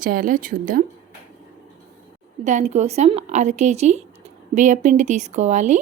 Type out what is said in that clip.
చేయాలో చూద్దాం. దానికోసం అర కేజీ బియ్యపిండి తీసుకోవాలి.